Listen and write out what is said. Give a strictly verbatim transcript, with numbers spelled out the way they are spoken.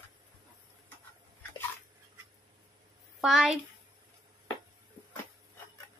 Five.